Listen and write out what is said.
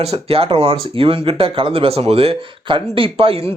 theatre owners இவங்ககிட்ட கலந்து பேசும்போது கண்டிப்பாக இந்த